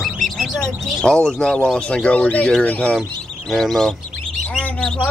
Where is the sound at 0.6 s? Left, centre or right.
Centre.